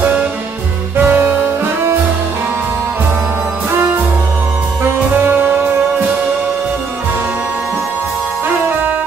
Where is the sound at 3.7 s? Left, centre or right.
Right.